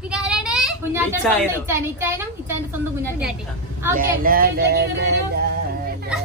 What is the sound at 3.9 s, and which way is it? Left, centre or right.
Speech, right.